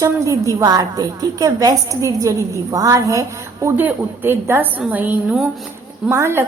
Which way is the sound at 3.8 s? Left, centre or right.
Right.